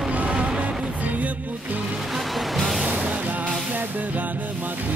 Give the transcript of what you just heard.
වැඩු සිය පුතුන් අත කන දරා වැද රණ මතින්.